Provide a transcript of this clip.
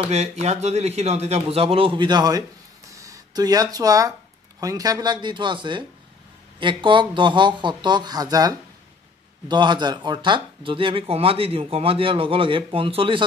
ইয়াত যদি লিখি লওঁ, তেতিয়া বুজাবলৈও সুবিধা হয়। তো ইয়াত চোৱা, সংখ্যাবিলাক দি থোৱা আছে, একক, দশক, শতক, হাজাৰ, 10,000। অৰ্থাৎ যদি আমি কমা দি দিওঁ, কমা দিয়াৰ লগে লগে 45।